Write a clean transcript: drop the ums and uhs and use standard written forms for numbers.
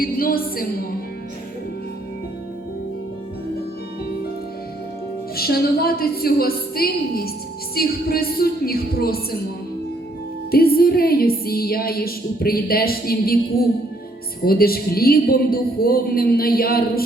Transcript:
Підносимо. Вшанувати цю гостинність всіх присутніх просимо. Ти зорею сіяєш у прийдешнім віку, сходиш хлібом духовним на яру.